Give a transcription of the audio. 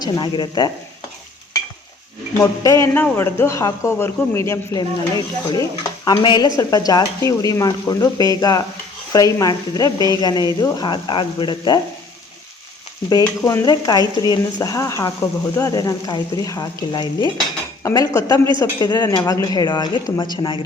ಚೆನ್ನಾಗಿರುತ್ತೆ. ಮೊಟ್ಟೆಯನ್ನು ಒಡೆದು ಹಾಕೋವರೆಗೂ ಮೀಡಿಯಮ್ ಫ್ಲೇಮ್ನಲ್ಲೇ ಇಟ್ಕೊಳ್ಳಿ. ಆಮೇಲೆ ಸ್ವಲ್ಪ ಜಾಸ್ತಿ ಉರಿ ಮಾಡಿಕೊಂಡು ಬೇಗ ಫ್ರೈ ಮಾಡ್ತಿದ್ರೆ ಬೇಗನೆ ಇದು ಆಗಿಬಿಡುತ್ತೆ. ಬೇಕು ಅಂದರೆ ಕಾಯಿ ತುರಿಯನ್ನು ಸಹ ಹಾಕೋಬಹುದು, ಆದರೆ ನಾನು ಕಾಯಿ ತುರಿ ಹಾಕಿಲ್ಲ ಇಲ್ಲಿ. ಆಮೇಲೆ ಕೊತ್ತಂಬರಿ ಸೊಪ್ಪಿದ್ರೆ ನಾನು ಯಾವಾಗಲೂ ಹೇಳೋ ಹಾಗೆ ತುಂಬ ಚೆನ್ನಾಗಿರುತ್ತೆ.